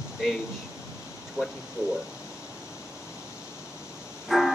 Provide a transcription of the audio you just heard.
Age 24.